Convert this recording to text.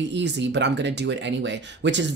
Easy, but I'm gonna do it anyway, which is